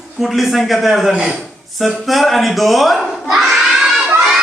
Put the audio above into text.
कुठली संख्या तयार झाली? 70 आणि 2.